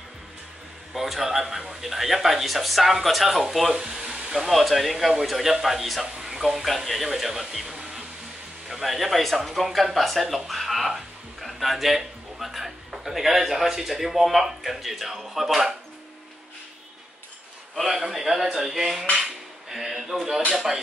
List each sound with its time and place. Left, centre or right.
0.9 s a man's voice: centre
3.7 s a man's voice: centre
17.7 s a man's voice: centre